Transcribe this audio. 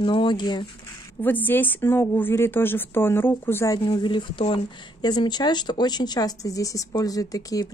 Ноги. Вот здесь ногу увели тоже в тон, руку заднюю увели в тон. Я замечаю, что очень часто здесь используют такие.